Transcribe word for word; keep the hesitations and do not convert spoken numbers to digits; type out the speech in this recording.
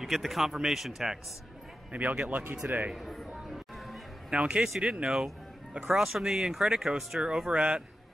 You get the confirmation text. Maybe I'll get lucky today. Now, in case you didn't know, across from the Incredicoaster over at